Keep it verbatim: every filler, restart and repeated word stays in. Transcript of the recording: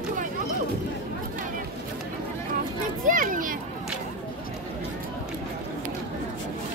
Specjalnie.